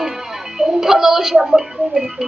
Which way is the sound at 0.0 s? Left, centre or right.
Centre.